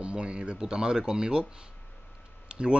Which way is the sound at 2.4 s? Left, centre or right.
Right.